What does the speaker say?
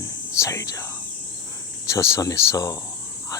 살자. 저 섬에서.